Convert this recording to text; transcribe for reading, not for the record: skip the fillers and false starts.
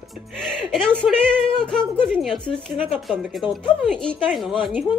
でもそれは韓国人には通じてなかったんだけど、多分言いたいのは日本